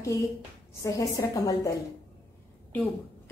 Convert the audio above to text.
के सहस्र कमल दल ट्यूब।